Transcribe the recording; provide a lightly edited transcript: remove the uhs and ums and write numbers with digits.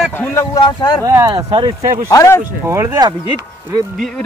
खून लगा sir. Sir इससे कुछ। अरे छोड़ दे अभिजीत।